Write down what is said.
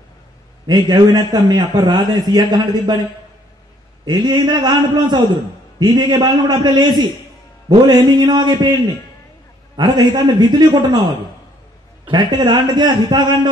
මේ ගැහුවේ නැත්තම් මේ අපරාධනේ 100ක් ගහන්න තිබ්බනේ. එළියේ ඉඳලා ගහන්න පුළුවන් සහෝදරනි. ටීවී එකේ බලනකොට අපිට ලේසි. බෝලේ හෙමින් එනවා වගේ පේන්නේ. අරක හිතන්න විදුලිය කොටනවා වගේ. බැට් එක දාන්න තියා හිතා ගන්න.